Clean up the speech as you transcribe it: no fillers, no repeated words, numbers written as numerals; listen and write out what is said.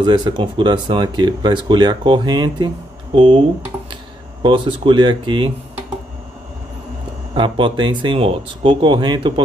Fazer essa configuração aqui para escolher a corrente, ou posso escolher aqui a potência em watts, ou corrente ou